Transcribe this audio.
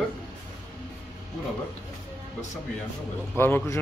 Buna bak. Basamıyor, yangın var. Parmak ucunu.